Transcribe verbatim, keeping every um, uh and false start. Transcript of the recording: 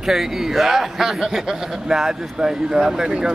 Can't eat, right? Nah, I just think, you know, I think the